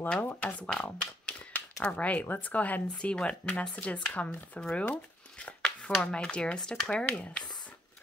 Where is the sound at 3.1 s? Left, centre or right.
Centre.